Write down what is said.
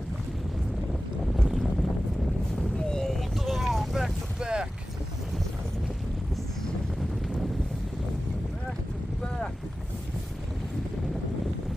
Oh, back to back. Back to back.